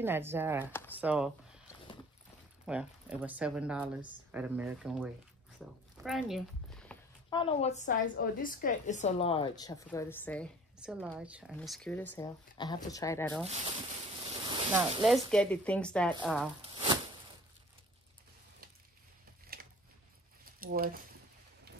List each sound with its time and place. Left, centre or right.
0.0 s speech: centre
2.6 s speech: centre
14.5 s speech: centre
16.6 s a sound: centre
19.5 s a sound: right
20.5 s speech: right